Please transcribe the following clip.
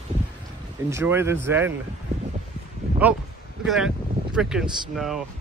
Enjoy the zen. Oh, look at that freaking snow.